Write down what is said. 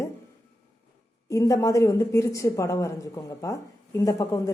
இந்த மாதிரி வந்து பிரித்து படம் வரைஞ்சிக்கோங்கப்பா. இந்த பக்கம் வந்து.